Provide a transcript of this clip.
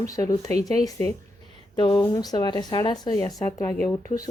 શરૂ થઈ જાય છે. તો હું સવારે 6:30 યા 7 વાગે ઉઠું છું.